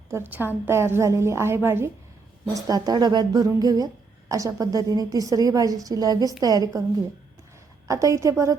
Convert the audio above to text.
तर छान तयार झालेली आहे भाजी. मस्त आता डब्यात भरून घेऊयात. अशा पद्धतीने तिसरी भाजीची लगेच तयारी करून घेऊया. आता इथे परत.